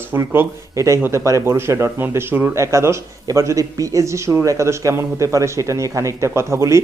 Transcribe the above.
ফুলক্রোগ, এটাই হতে পারে বরুশিয়া ডর্টমুন্ডের শুরুর একাদশ। এবার যদি পিএসজি শুরুর একাদশ কেমন হতে পারে সেটা নিয়ে খানিকটা কথা বলি।